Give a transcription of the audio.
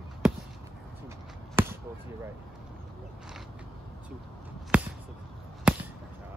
2. Go to your right. 2, 6.